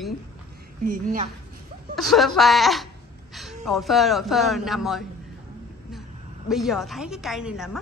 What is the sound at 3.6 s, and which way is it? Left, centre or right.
A woman's voice, centre.